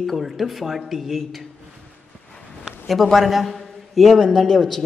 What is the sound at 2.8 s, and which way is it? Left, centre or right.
Speech, centre.